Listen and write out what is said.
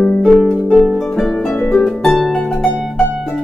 (no speech)